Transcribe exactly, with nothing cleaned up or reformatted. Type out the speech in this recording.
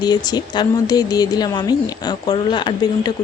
দিয়েছি। তার মধ্যেই দিয়ে দিলাম আমি করলা আর বেগুনটা।